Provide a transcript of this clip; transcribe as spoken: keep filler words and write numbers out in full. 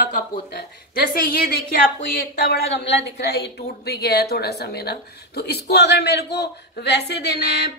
Cup होता है। जैसे ये देखिए, आपको ये इतना बड़ा गमला दिख रहा है, ये टूट भी गया है थोड़ा सा मेरा, तो इसको अगर मेरे को वैसे देना है।